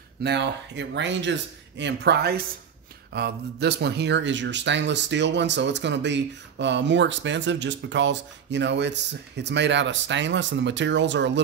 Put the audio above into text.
Now, it ranges in price. This one here is your stainless steel one, so it's going to be more expensive just because, you know, it's made out of stainless and the materials are a little